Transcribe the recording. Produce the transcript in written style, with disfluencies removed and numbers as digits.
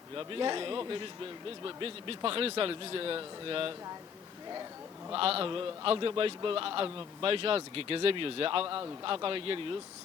Ya biz yok, biz fakir insanız. Biz aldığım maaşı az, gezemiyoruz ya. Ankara'ya geliyoruz.